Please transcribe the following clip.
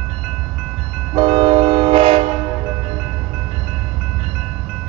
(no speech)